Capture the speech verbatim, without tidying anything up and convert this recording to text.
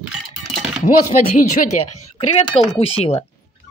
Господи, что тебе? Креветка укусила.